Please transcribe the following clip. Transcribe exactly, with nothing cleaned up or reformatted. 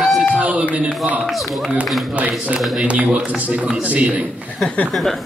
Had to tell them in advance what we were going to play so that they knew what to stick on the ceiling.